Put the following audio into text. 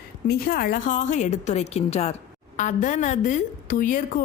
மிக அழகாக எடுத்துரைக்கின்றார். அதனது துயர்.